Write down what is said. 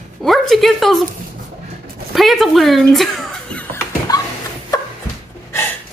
Where'd you get those pantaloons?